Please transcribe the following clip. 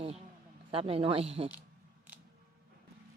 สับน้อยๆ